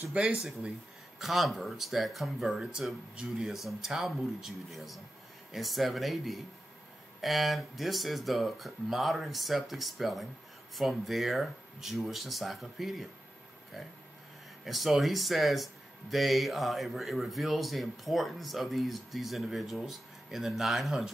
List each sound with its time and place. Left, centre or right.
0.1 s speech: centre
2.8 s speech: centre
3.2 s speech: centre
14.6 s speech: centre